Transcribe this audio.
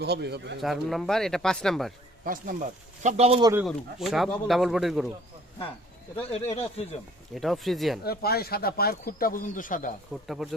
হবে হবে। 4 নাম্বার, এটা 5 নাম্বার। 5 নাম্বার, সব ডাবল বডির গরু। সব ডাবল বডির গরু। হ্যাঁ, এটা ফ্রিজিয়ান। এটাও ফ্রিজিয়ান। পায়ে সাদা, পায়ের খুঁটটা পর্যন্ত সাদা। খুঁটটা পর্যন্ত।